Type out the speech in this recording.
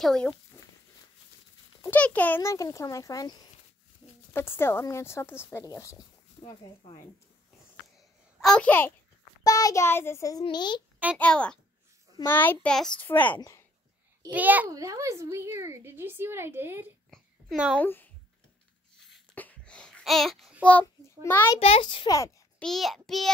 Kill you. JK, I'm not gonna kill my friend. But still, I'm gonna stop this video soon. Okay, fine. Okay, bye guys. This is me and Ella, my best friend. Ew, that was weird. Did you see what I did? No. Well, my best friend. Be.